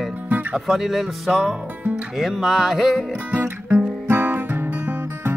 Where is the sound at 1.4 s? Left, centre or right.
Right.